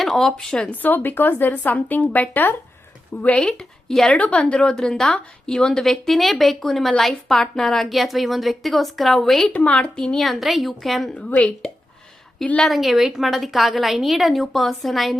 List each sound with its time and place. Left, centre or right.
0.0 s speech: centre
0.7 s a woman's voice: left
3.3 s speech: centre
4.2 s a woman's voice: centre
9.5 s a woman's voice: left
10.2 s a woman's voice: centre
12.6 s a woman's voice: centre